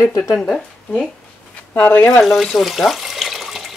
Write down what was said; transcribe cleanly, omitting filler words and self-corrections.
ഇട്ടിട്ടുണ്ട്. ഇനി നിറയെ വെള്ളം ഒഴിച്ച് കൊടുക്കുക.